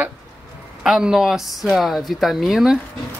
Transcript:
A nossa vitamina.